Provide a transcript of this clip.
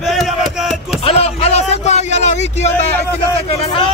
Alò, se kò Ariel Henry ki anba, ki nan sèkèy la la.